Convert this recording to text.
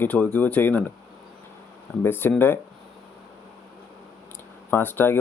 ചോദിക്കുകയോ ചെയ്യുന്നുണ്ട്. ബസ്സിന്റെ ഫാസ്ടാഗ്.